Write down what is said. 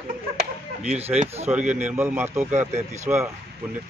वीर शहीद स्वर्गीय निर्मल महतो का 33वां पुण्य।